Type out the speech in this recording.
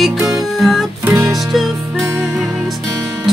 God face to face.